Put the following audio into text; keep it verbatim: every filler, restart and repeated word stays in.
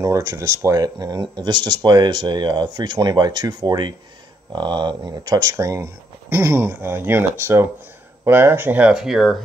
In order to display it. And this display is a uh, three twenty by two forty uh, you know, touchscreen uh, unit. So what I actually have here